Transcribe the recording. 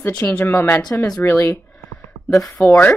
The change in momentum is really the force.